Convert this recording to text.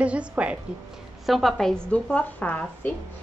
De scrap. São papéis dupla face.